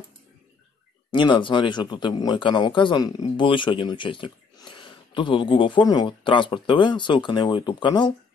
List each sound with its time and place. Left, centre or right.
1.1 s speech: centre